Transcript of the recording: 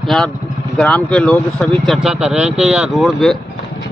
यहाँ ग्राम के लोग सभी चर्चा कर रहे हैं कि यह रोड।